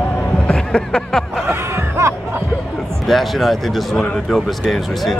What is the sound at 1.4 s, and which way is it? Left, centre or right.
Music, right.